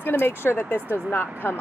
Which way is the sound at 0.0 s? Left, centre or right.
Left.